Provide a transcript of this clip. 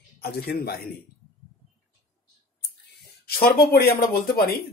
আজাদ হিন্দ বাহিনী। সর্বোপরি আমরা বলতে পারি।